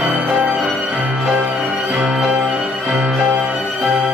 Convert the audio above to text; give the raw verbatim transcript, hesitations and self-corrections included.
(no speech)